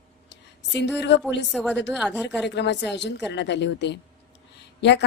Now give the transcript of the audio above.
Sindhudurg police संवादातून आधार कार्यक्रमाचे आयोजन करण्यात आले होते. या.